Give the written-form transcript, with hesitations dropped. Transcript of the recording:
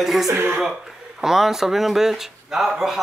Do this anymore, bro. Come on, stop being a bitch. Nah, bro.